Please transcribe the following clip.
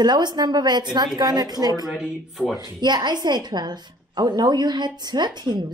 The lowest number where it's not And we had gonna click. Already 14. Yeah, I say 12. Oh, no, you had 13.